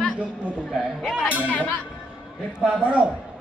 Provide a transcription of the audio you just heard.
Trước đối thủ trẻ. Hiệp 3 bắt đầu.